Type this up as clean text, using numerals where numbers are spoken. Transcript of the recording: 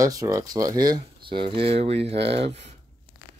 So Roxalot here. So here we have